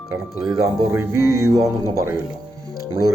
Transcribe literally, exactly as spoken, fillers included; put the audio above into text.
കാരണം പുതിയതാകുമ്പോൾ റിവ്യൂ ചെയ്യുക എന്നൊക്കെ പറയുമല്ലോ നമ്മൾ.